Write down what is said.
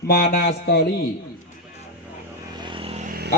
มานาสตอรี่